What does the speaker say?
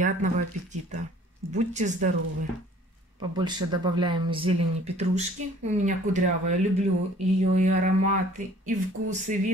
Приятного аппетита! Будьте здоровы! Побольше добавляем зелени петрушки. У меня кудрявая, люблю ее и ароматы, и вкус, и вид.